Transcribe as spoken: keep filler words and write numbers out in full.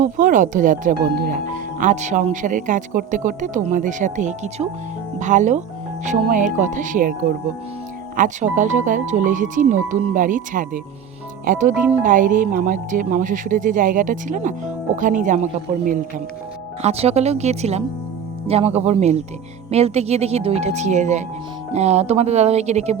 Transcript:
শুভ রথযাত্রা বন্ধুরা। আজ সংসারের কাজ করতে করতে তোমাদের সাথে কিছু ভালো সময়ের কথা শেয়ার করব। আজ সকাল সকাল চলে এসেছি নতুন বাড়ি ছাদে। এতদিন বাইরে মামার যে মামা শ্বশুরের যে জায়গাটা ছিল না, ওখানেই জামা কাপড় মেলতাম। আজ সকালেও গিয়েছিলাম জামা কাপড় মেলতে মেলতে গিয়ে দেখি দড়িটা ছিঁড়ে যায়। তোমাদের দাদাভাইকে ডেকে।